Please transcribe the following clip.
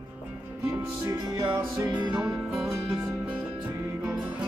You see, I see no fun.